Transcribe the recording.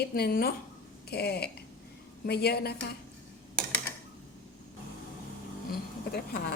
นิดนึงเนาะแค่ ไม่เยอะนะคะ ก็จะผ่า